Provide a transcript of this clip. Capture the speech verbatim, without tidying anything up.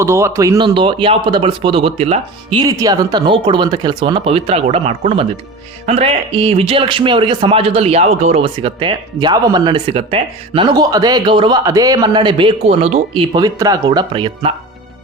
ಅಥವಾ ಇನ್ನೊಂದು ಯಾವ ಪದ ಬಳಸ್ಬೋದೋ ಗೊತ್ತಿಲ್ಲ. ಈ ರೀತಿಯಾದಂಥ ನೋವು ಕೊಡುವಂಥ ಕೆಲಸವನ್ನು ಪವಿತ್ರ ಗೌಡ ಮಾಡ್ಕೊಂಡು ಬಂದಿದ್ಲು. ಅಂದರೆ ಈ ವಿಜಯಲಕ್ಷ್ಮಿ ಅವರಿಗೆ ಸಮಾಜದಲ್ಲಿ ಯಾವ ಗೌರವ ಸಿಗುತ್ತೆ, ಯಾವ ಮನ್ನಣೆ ಸಿಗುತ್ತೆ, ನನಗೂ ಅದೇ ಗೌರವ, ಅದೇ ಮನ್ನಣೆ ಬೇಕು ಅನ್ನೋದು ಈ ಪವಿತ್ರ ಗೌಡ ಪ್ರಯತ್ನ.